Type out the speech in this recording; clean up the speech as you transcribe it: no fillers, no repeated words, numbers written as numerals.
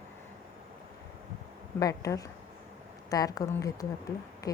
Batter तयार करून घेतो आहे आपलं. केक.